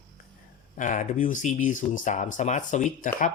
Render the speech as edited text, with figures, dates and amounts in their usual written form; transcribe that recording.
WCB 03 Smart Switch นะครับ